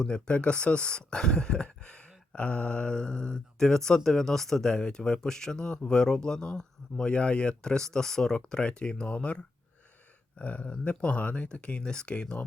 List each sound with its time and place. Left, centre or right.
0.0 s speech: centre